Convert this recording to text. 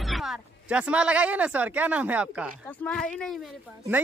चश्मा लगाइए ना सर, क्या नाम है आपका? चश्मा है ही नहीं मेरे पास। नहीं।